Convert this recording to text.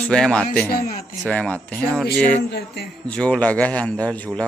स्वयं आते हैं, स्वयं आते हैं। और ये जो लगा है अंदर झूला।